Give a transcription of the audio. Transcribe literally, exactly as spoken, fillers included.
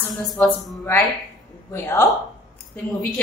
Soon as possible, right? Well, the movie came.